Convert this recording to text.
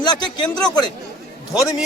কেন্দ্র করে ধর্মীয়।